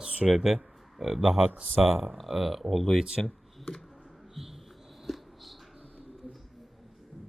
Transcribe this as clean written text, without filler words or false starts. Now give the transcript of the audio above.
Sürede daha kısa olduğu için.